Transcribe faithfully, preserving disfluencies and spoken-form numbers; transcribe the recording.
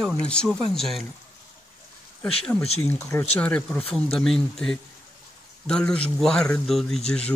Nel suo Vangelo. Lasciamoci incrociare profondamente dallo sguardo di Gesù.